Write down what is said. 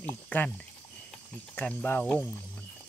Ikan baung.